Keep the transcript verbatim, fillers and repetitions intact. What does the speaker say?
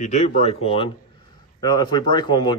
You do break one. Now, if we break one, we'll